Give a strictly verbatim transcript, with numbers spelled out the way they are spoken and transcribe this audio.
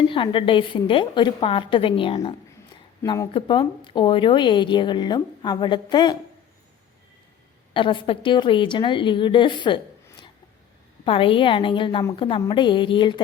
Hundred ഡേയ്സിന്റെ ഒരു part തന്നെയാണ്. നമുക്കിപ്പം ഓരോ ഏരിയകളിലും അവിടുത്തെ respective regional leaders പറയുകയാണെങ്കിൽ നമുക്ക് നമ്മുടെ ഏരിയയിൽ.